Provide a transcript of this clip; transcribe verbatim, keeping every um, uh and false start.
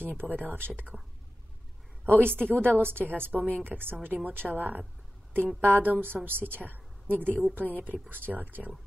Nepovedala všetko. O istých udalostiach a spomienkach som vždy mlčala a tým pádom som si ťa nikdy úplne nepripustila k telu.